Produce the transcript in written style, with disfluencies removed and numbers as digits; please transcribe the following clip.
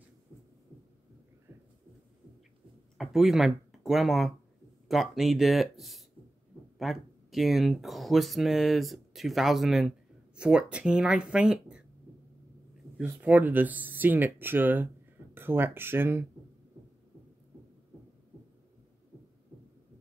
I believe my grandma got me this back in Christmas 2014, I think. It was part of the signature collection.